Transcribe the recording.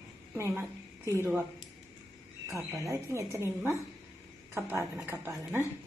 මෙහෙම තීරුවක් කපලා ඉතින් එතනින්ම කපාගෙන කපාගෙන.